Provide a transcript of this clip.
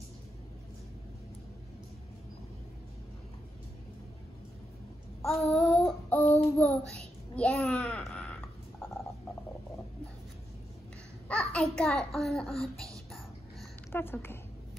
Oh, yeah. Oh, I got on a paper. That's okay.